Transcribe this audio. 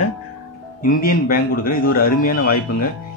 Indian bank கொடுக்குற இது ஒரு அருமையான வாய்ப்புங்க.